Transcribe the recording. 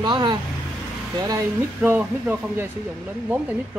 Đó ha. Thì ở đây micro không dây sử dụng đến 4 tay micro.